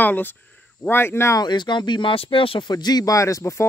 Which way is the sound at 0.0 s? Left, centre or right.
Left.